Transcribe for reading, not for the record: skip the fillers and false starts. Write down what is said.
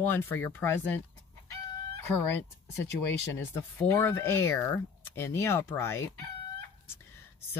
One for your present current situation is the Four of Air in the upright.